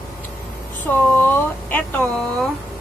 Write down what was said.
So, eto.